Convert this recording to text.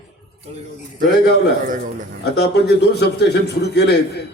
तळेगावला. आता आपण जे दोन सबस्टेशन सुरू केले.